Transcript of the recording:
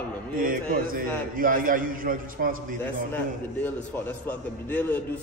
Yeah, of course. Yeah. You gotta use drugs responsibly. That's not the dealer's fault. That's fucked up. The dealer do.